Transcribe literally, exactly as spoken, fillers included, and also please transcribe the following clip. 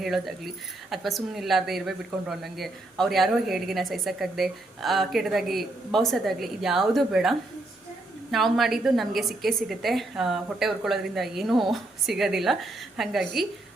ಹೇಳೋದಾಗಲಿ ಅಥವಾ ಸುಮ್ಮನೆ ಇಲ್ಲಾರ್ದೆ ಇರುವೆ ಬಿಟ್ಕೊಂಡ್ರು ಅನ್ನಂಗೆ ಅವ್ರು ಯಾರೋ ಹೇಳಿಗೆನ ಸಹಿಸೋಕ್ಕಾಗದೆ ಕೆಟ್ಟದಾಗಿ ಭಾವಿಸೋದಾಗಲಿ, ಇದು ಯಾವುದೂ ಬೇಡ. ನಾವು ಮಾಡಿದ್ದು ನಮಗೆ ಸಿಕ್ಕೇ ಸಿಗುತ್ತೆ. ಆ, ಹೊಟ್ಟೆ ಉರ್ಕೊಳ್ಳೋದ್ರಿಂದ ಏನೂ ಸಿಗೋದಿಲ್ಲ. ಹಾಗಾಗಿ.